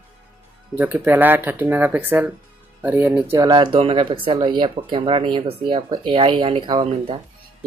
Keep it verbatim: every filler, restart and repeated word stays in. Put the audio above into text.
जो कि पहला है थर्टी मेगापिक्सल और ये नीचे वाला है दो मेगापिक्सल। और ये आपको कैमरा नहीं है दोस्तों, ये आपको ए आई यहाँ लिखा हुआ मिलता है।